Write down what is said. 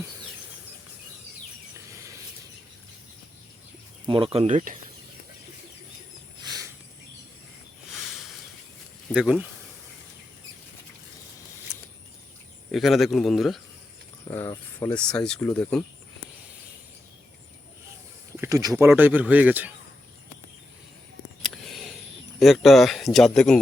Moroccan red. দেখুন এখানে দেখুন বন্ধুরা, ফলের সাইজগুলো দেখুন, একটু ঝোপালো টাইপের হয়ে গেছে। এই একটা জাত দেখুন।